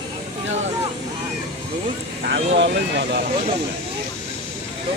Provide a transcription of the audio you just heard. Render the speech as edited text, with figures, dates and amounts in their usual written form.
কাগো always ভালো, আলহামদুলিল্লাহ।